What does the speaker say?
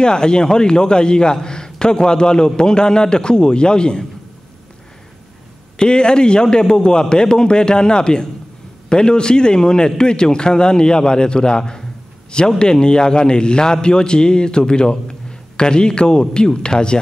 ကအရင်ဟောဒီလောကကြီးကထွက်ခွာသွားလို့ဘုံဌာနတစ်ခုကိုရောက်ရင် အေးအဲ့ဒီရောက်တဲ့ပုဂ္ဂိုလ်ကဘယ်ဘုံဘယ်ဌာနဖြင့်ဘယ်လိုစည်းစိမ်မျိုးနဲ့တွေ့ကြုံခံစားနေရပါတယ်ဆိုတာရောက်တဲ့နေရာကနေလာပြောကြည့်ဆိုပြီးတော့ဂရိကိုပြုထားကြ။